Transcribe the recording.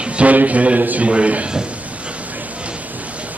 Dedicated to a